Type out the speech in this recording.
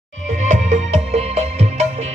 (no speech)